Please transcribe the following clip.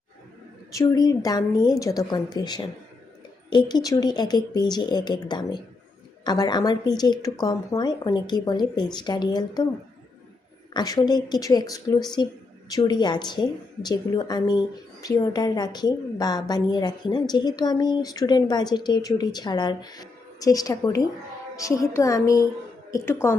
চুড়ির দাম নিয়ে যত কনফিউশন, একই চুড়ি এক এক পেজে এক এক দামে। আবার আমার পেজে একটু কম হওয়ায় অনেকেই বলে পেজটা রিয়েল তো। আসলে কিছু এক্সক্লুসিভ চুড়ি আছে যেগুলো আমি প্রি অর্ডার রাখি বা বানিয়ে রাখি না। যেহেতু আমি স্টুডেন্ট বাজেটে চুড়ি ছাড়ার চেষ্টা করি, সেহেতু আমি একটু কম।